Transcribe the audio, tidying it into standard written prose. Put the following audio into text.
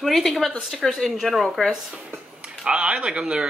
What do you think about the stickers in general, Chris? I like them. They're